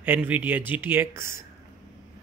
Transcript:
NVIDIA GTX.